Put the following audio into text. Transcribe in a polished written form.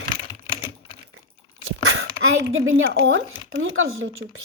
A gdyby nie on, to bym go zrzucił.